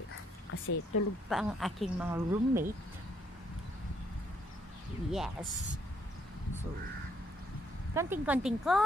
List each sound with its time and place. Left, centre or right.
0.5 s speech: left
1.3 s a woman's voice: centre
5.1 s a woman's voice: centre
7.9 s a woman's voice: centre